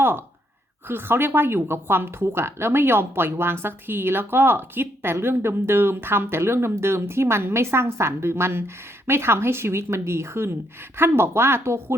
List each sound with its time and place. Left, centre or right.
0.9 s a woman's voice: right